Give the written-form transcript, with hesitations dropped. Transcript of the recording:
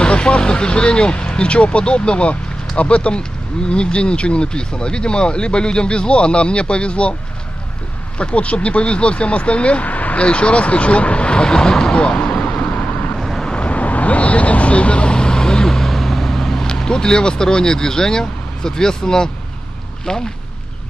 Водопад, но, к сожалению, ничего подобного об этом нигде ничего не написано. Видимо, либо людям везло, а нам не повезло. Так вот, чтобы не повезло всем остальным, я еще раз хочу объяснить ситуацию. Мы едем с севера на юг. Тут левостороннее движение, соответственно, там.